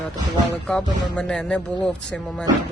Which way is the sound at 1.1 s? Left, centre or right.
Centre.